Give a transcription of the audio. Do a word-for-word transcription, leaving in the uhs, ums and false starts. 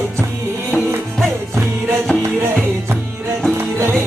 जी हे जी रे जी रे जी रे जी रे।